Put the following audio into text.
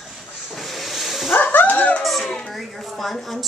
Super, your fun.